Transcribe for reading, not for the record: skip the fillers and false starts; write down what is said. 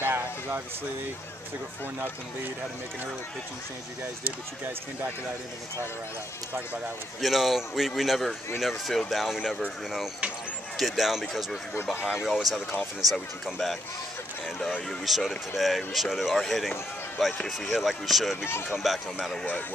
Back, because obviously they took a 4-0 lead, had to make an early pitching change. You guys did, but you guys came back in that inning and tied it right up. We'll talk about that a little bit. You know, we never feel down. We never, you know, get down because we're behind. We always have the confidence that we can come back, and we showed it today. We showed it our hitting. Like, if we hit like we should, we can come back no matter what.